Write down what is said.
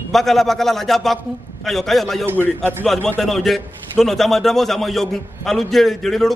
Bákálá bákálá lajá bá kú, ayọ̀káyọ̀ láyọ̀ wèrè àti ìlú àtibọ́ntẹ́ náà jẹ́ lọ́nà tí a máa dámọ̀ sí a máa yọgun alójèrè jèrè lórúkọ.